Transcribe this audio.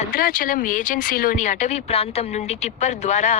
భద్రాచలం ఏజెన్సీలోని అటవీ ప్రాంతం నుండి టిప్పర్ ద్వారా.